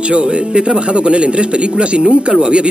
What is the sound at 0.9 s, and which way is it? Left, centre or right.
Speech, right.